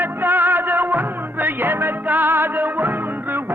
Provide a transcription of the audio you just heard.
எனக்காக ஒன்று, எனக்காக ஒன்று.